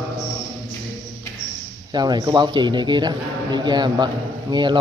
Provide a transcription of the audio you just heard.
Sau này có bảo trì này kia đó, đi ra mà nghe.